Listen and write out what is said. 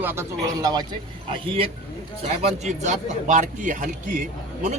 वादाचं वळण लावायचे. ही एक साहेबांची एक जात बारकी आहे, हलकी आहे म्हणून.